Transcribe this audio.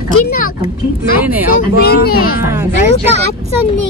नहीं, అబ్బా.